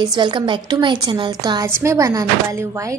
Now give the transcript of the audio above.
Welcome back to my channel. तो आज मैं बनाने वाली वाइट।